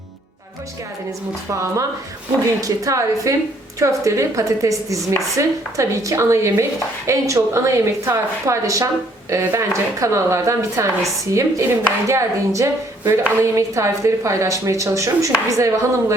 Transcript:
Hoş geldiniz mutfağıma. Bugünkü tarifim köfteli patates dizmesi. Tabii ki ana yemek. En çok ana yemek tarifi paylaşan bence kanallardan bir tanesiyim. Elimden geldiğince böyle ana yemek tarifleri paylaşmaya çalışıyorum. Çünkü biz ev hanımları